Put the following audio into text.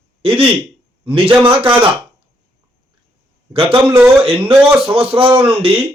ఇది నిజమా కాదా? గతంలో ఎన్నో సంవత్సరాల నుండి.